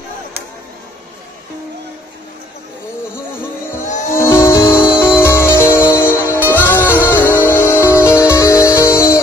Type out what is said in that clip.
(no speech)